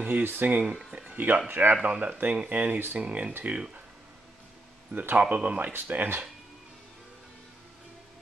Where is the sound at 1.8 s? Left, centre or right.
Right.